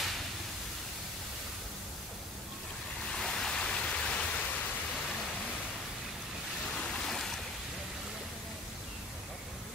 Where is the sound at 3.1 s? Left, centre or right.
Centre.